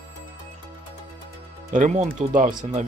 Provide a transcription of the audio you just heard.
Ремонт удався на